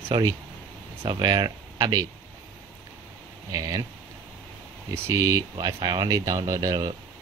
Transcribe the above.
Sorry, software update. And you see Wi-Fi only, download the